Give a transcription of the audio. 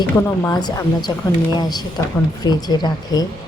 যে কোনো মাছ আমরা যখন নিয়ে আসি তখন ফ্রিজে রাখি।